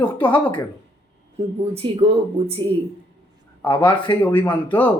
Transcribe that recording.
বিরক্ত হব কেন? বুঝি গো বুঝি। আবার সেই অভিমান তো?